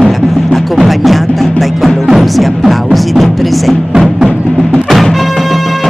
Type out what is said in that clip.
Accompagnata dai calorosi applausi dei presenti.